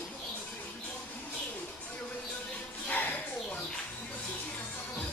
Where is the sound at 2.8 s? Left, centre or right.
Left.